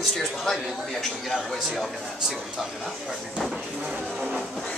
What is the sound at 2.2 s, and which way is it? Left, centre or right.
Speech, centre.